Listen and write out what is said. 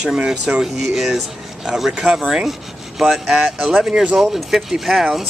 Removed, so he is recovering. But at 11 years old and 50 pounds,